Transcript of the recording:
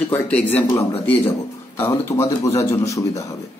কয়েকটা এক্সাম্পল আমরা দিয়ে যাব, তাহলে তোমাদের বোঝার জন্য সুবিধা হবে।